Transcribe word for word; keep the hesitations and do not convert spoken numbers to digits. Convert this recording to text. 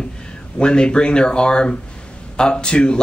When they bring their arm up to